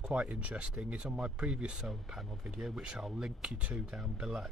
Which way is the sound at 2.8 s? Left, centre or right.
Centre.